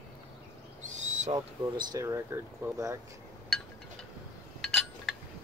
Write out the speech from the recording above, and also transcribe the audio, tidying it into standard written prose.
South Dakota state record, Quillback.